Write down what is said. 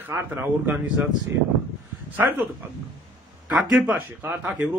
ხართ რა ორგანიზაცია? საერთოდ გაგებაში ხართ აქ.